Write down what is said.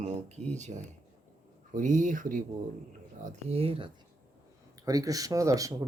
কি জয়। হরি হরি বল, রাধে রাধে। হরে কৃষ্ণ। দর্শন।